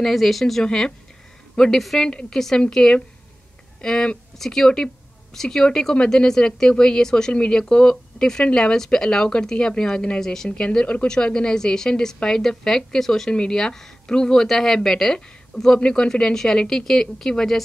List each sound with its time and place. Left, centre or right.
0.0 s speech: centre
0.7 s a woman's voice: centre